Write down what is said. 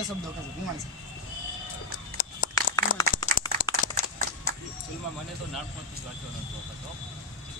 શબ્દો કહેશો ભીમાણી સાહેબ? એકચ્યુઅલમાં મને તો નાનપણથી જ વાંચવાનો શોખ હતો.